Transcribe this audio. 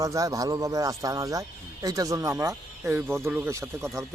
যায়, ভালোভাবে রাস্তা আনা যায়, এইটার জন্য আমরা এই ভদ্রলোকের সাথে কথা।